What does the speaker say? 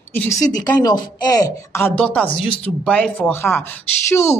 If you see the kind of hair her daughters used to buy for her, shoes.